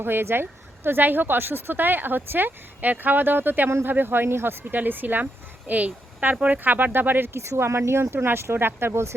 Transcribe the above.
হয়ে যায়। তো যাই হোক, অসুস্থতায় হচ্ছে খাওয়া দাওয়া তো তেমনভাবে হয়নি, হসপিটালে ছিলাম এই। তারপরে খাবার দাবারের কিছু আমার নিয়ন্ত্রণ আসলো, ডাক্তার বলছে।